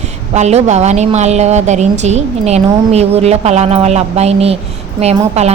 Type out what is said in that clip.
వాళ్ళు భవానీ మాల ధరించి నేను మీ ఊర్లో పలానా వాళ్ళ అబ్బాయిని, మేము పలానా.